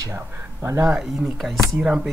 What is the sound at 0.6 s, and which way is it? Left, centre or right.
Speech, right.